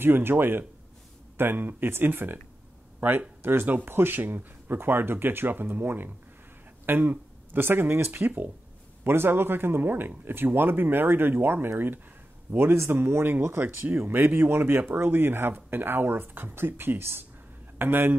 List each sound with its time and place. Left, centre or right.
0.0 s a man's voice: right